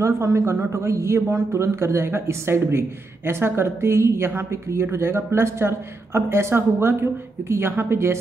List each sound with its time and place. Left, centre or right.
0.0 s speech: right